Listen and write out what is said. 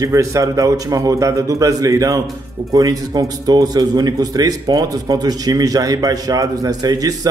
Adversário da última rodada do Brasileirão, o Corinthians conquistou seus únicos 3 pontos contra os times já rebaixados nessa edição.